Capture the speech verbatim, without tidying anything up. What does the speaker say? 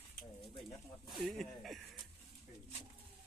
Eh, banyak muatnya.